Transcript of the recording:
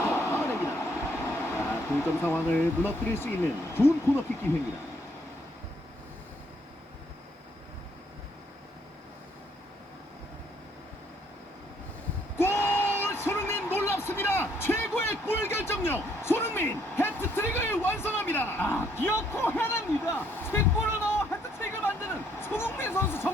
막아냅니다. 자, 동점 상황을 무너뜨릴 수 있는 좋은 코너킥 기회입니다. 골! 손흥민 놀랍습니다. 최고의 골 결정력 손흥민 해트트릭을 완성합니다. 아, 기어코 해냅니다. 세 골을 넣어 해트트릭을 만드는 손흥민 선수.